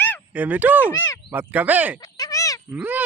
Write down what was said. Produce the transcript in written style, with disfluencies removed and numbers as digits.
এ মিঠু, ভাত খাবে?